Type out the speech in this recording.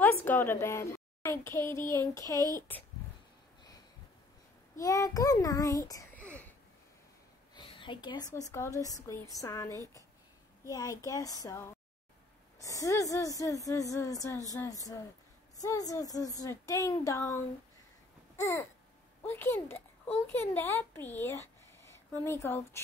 Let's go to bed. Night, Katie and Kate. Yeah, good night. I guess let's go to sleep, Sonic. Yeah, I guess so. Ding dong. Who can that be? Let me go.